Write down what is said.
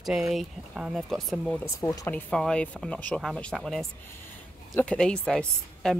And they've got some more that's 425. I'm not sure how much that one is. Look at these though.